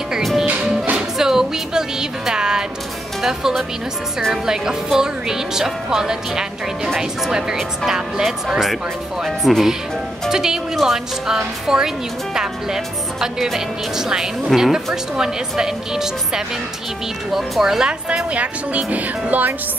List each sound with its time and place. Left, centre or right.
0.2 s music: centre
3.2 s speech: centre
18.3 s speech: right